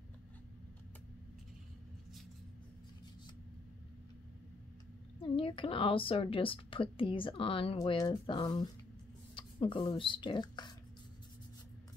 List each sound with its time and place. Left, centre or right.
5.2 s a woman's voice: left